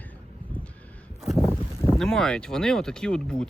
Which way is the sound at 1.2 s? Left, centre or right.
Centre.